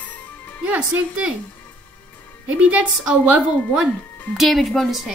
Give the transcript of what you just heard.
Yeah, same thing. Maybe that's a level 1 damage bonus hit.